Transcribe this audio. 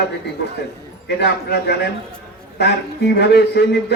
রাজনীতি করছেন, এটা আপনারা জানেন। তার কিভাবে সেই।